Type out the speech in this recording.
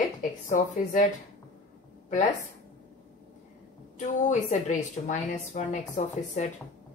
X of z plus 2z raised to minus 1 x of z.